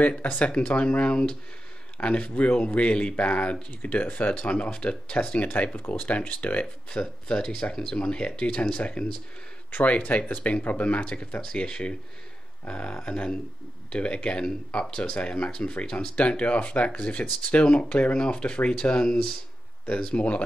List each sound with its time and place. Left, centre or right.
0.2 s speech: left
4.6 s speech: left
5.5 s speech: left
6.6 s speech: left
11.4 s speech: left
15.1 s speech: left
20.2 s speech: left